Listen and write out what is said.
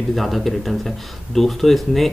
भी ज़्यादा के रिटर्न्स है। दोस्तों इसने।